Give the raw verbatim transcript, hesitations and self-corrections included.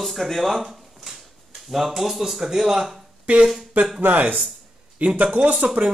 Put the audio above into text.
Apostolska dela, na Apostolska dela pet petnajst. In tako so.